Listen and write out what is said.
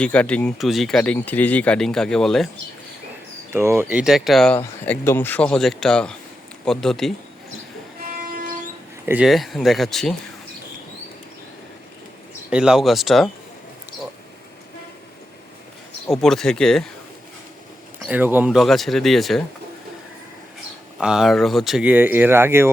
Cutting, 2G cutting, 3G cutting কাকে বলে। তো এইটা একটা একদম সহজ একটা পদ্ধতি। এই যে দেখাচ্ছি, এই লাউ গাছটা ওপর থেকে এরকম ডগা ছেড়ে দিয়েছে। আর হচ্ছে গিয়ে এর আগেও।